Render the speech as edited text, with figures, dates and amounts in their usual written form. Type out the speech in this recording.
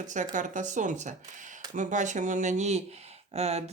Це карта Сонця. Ми бачимо на ній.